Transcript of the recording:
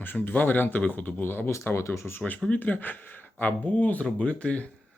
В общем, два варіанти виходу було: або ставити осушувач повітря, або зробити.